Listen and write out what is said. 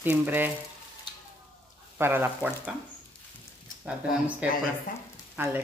Timbre para la puerta. La tenemos que Alexa.